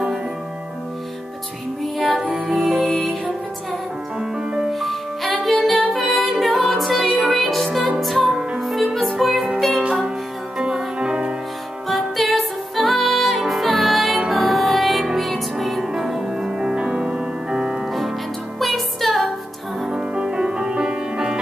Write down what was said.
Between reality and pretend. And you never know till you reach the top if it was worth the uphill climb. But there's a fine, fine line between love and a waste of time.